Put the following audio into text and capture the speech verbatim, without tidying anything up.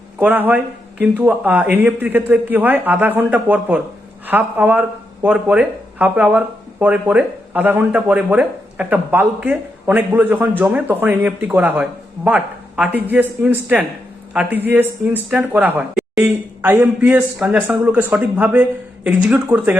করা হয়। কিন্তু এনইএফটির ক্ষেত্রে কি হয়? আধা ঘন্টা পর পর, হাফ আওয়ার পর পরে, হাফ আওয়ার পরে পরে, আধা ঘন্টা পরে পরে একটা বাল্কে অনেকগুলো যখন জমে, তখন এনইএফটি করা হয়। But R T G S instant, R T G S instant করা হয়। এই আইএমপিএস ট্রানজাকশনগুলোকে সঠিকভাবে এক্সিকিউট করতে গেলে।